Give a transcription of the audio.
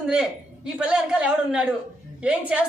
ఈ పిల్ల వెనకాల ఎవడున్నాడు, ఏం చేస్తాడు?